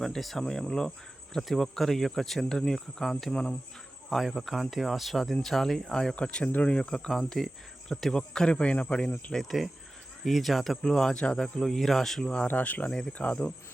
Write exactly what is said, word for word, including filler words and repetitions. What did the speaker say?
వంటి సమయంలో ప్రతి ఒక్కరు ఈ యొక్క చంద్రుని యొక్క కాంతి మనం ఆ యొక్క కాంతి ఆస్వాదించాలి. ఆ యొక్క చంద్రుని యొక్క కాంతి ప్రతి ఒక్కరి పైన పడినట్లయితే ఈ జాతకులు ఆ జాతకులు, ఈ రాశులు ఆ రాశులు అనేది కాదు.